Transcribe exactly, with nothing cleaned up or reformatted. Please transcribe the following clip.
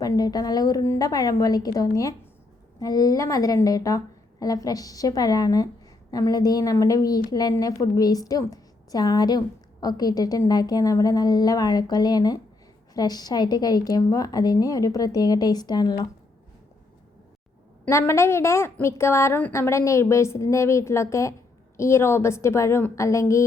ഉണ്ട് കേട്ടോ. നല്ല ഉരുണ്ട പഴം പോലേക്ക് തോന്നിയേ. നല്ല മധുരമുണ്ട് കേട്ടോ. നല്ല ഫ്രഷ് പഴമാണ്. നമ്മളിത് നമ്മുടെ വീട്ടിൽ തന്നെ ഫുഡ് വേസ്റ്റും ചാരും ഒക്കെ ഇട്ടിട്ട് ഉണ്ടാക്കിയ നമ്മുടെ നല്ല വാഴക്കൊലയാണ്. ഫ്രഷായിട്ട് കഴിക്കുമ്പോൾ അതിന് ഒരു പ്രത്യേക ടേസ്റ്റാണല്ലോ. നമ്മുടെ ഇവിടെ മിക്കവാറും നമ്മുടെ നെയ്ബേഴ്സിന്റെ വീട്ടിലൊക്കെ ഈ റോബസ്റ്റ് പഴവും അല്ലെങ്കിൽ.